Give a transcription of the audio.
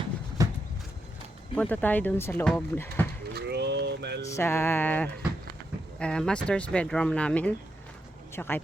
Punta tayo dun sa loob sa master's bedroom namin. Tsaka.